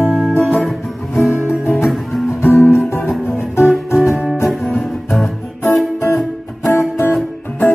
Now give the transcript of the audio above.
(no speech)